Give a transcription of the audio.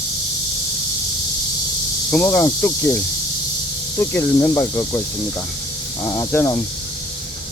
금호강 뚝길을 맨발 걷고 있습니다. 저는.